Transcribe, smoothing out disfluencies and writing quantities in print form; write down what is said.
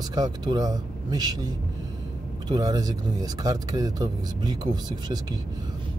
Która myśli, która rezygnuje z kart kredytowych, z blików, z tych wszystkich.